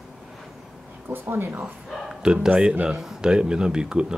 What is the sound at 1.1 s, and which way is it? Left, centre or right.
Speech, right.